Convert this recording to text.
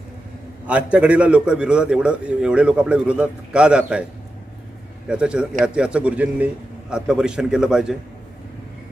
आजच्या घडीला लोक विरोधात एवढे लोक आपल्या विरोधात का जात आहे, याचं गुरुजींनी आत्मपरीक्षण केलं पाहिजे.